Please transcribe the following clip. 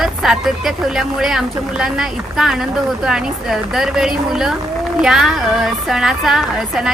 सातत्य ठेवल्यामुळे आमच्या मुलांना इतका आनंद होतो आणि दरवेळी मुलं या सणाची.